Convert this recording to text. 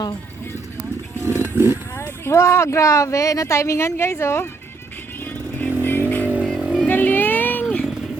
Wow, grabe. Na-timingan, guys, oh. Ang galing.